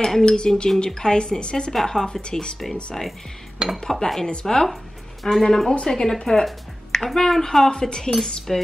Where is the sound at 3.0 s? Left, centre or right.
Centre.